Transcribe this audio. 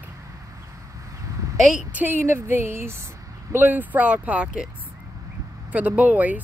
18 of these blue frog pockets for the boys.